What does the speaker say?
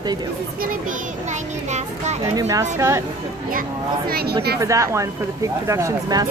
They do. This is going to be my new mascot. Your new mascot? Yeah, this is my new mascot. Looking for that one, for the Pig Productions mascot.